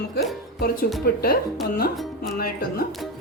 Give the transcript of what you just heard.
നമുക്ക് കുറച്ച് ഉപ്പിട്ട് ഒന്ന് നന്നായിട്ടൊന്ന്